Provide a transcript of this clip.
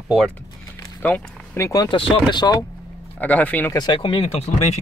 Porta. Então, por enquanto é só, pessoal. A garrafinha não quer sair comigo, então tudo bem.